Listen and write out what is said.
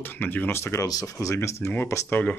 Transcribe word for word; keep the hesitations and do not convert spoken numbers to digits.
На девяносто градусов. За место него я поставлю.